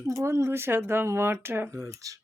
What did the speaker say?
বন্ধু সাদা মাটা। আচ্ছা।